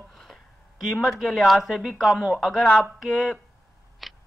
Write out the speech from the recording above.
कीमत के लिहाज से भी कम हो। अगर आपके।